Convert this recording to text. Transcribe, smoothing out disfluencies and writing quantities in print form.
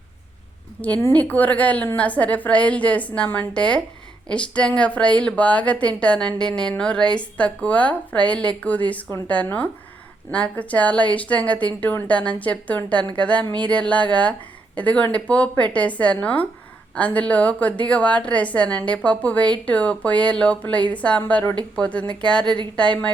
ఎన్ని కూరగాయలు ఉన్నా సరే ఫ్రైలు చేసినామంటే ఇష్టంగా ఫ్రైలు బాగా తింటానండి నేను. రైస్ తక్కువ, ఫ్రైలు ఎక్కువ తీసుకుంటాను. నాకు చాలా ఇష్టంగా తింటూ ఉంటానని చెప్తూ ఉంటాను కదా. మీరు ఎలాగా? ఇదిగోండి పోపు పెట్టేశాను, అందులో కొద్దిగా వాటర్ వేసానండి. పప్పు వెయిట్ పోయే లోపల ఇది సాంబార్ ఉడికిపోతుంది. క్యారియర్కి టైం.